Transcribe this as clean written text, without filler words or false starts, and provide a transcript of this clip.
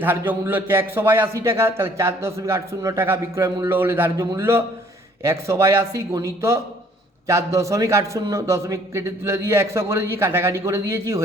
ধার্য মূল্য হচ্ছে 100/80 টাকা, তাহলে 4.80 টাকা বিক্রয় মূল্য হলে ধার্য মূল্য 100/80 গণিত 4.80, দশমিক কেটে তুলে দিয়ে 100 করে দিয়ে কাটাকাটি করে দিয়েছি।